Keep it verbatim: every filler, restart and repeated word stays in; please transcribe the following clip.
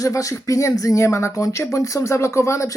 Że waszych pieniędzy nie ma na koncie, bądź są zablokowane.